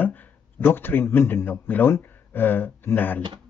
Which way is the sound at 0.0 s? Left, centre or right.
Left.